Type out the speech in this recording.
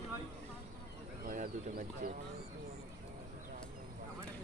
ভাই আর দুটো ম্যাচ।